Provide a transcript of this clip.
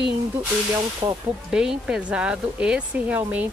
Lindo, ele é um copo bem pesado, esse realmente.